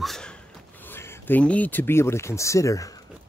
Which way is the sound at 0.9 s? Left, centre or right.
Centre.